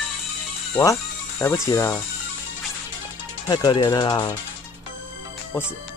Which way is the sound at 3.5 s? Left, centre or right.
Centre.